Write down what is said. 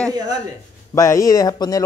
Dale. Vaya ahí, deja ponerlo.